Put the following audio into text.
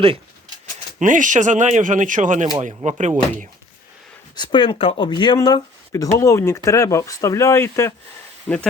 Нижче за нею вже нічого немає в апріорі. Спинка об'ємна, підголовник треба, вставляєте. Не.